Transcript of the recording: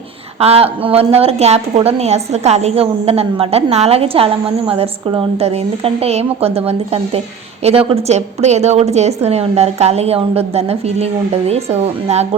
ఆ 1 hour gap కూడా నేను అసలు ఖాళీగా ఉండను అనమాట. నాలాగే చాలామంది మదర్స్ కూడా ఉంటారు. ఎందుకంటే ఏమో కొంతమందికి అంతే, ఏదో ఒకటి ఎప్పుడు ఏదో ఒకటి చేస్తూనే ఉండాలి, ఖాళీగా ఉండొద్దు అన్న ఫీలింగ్ ఉంటుంది. సో నాకు.